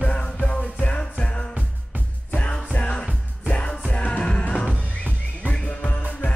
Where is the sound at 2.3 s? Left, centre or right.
Left.